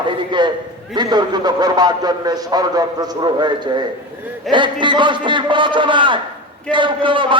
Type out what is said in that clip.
বাহিনীকে বিতর্কিত করবার জন্য ষড়যন্ত্র শুরু হয়েছে। একটি গোষ্ঠীর প্ররোচনায় কেউ কেউ।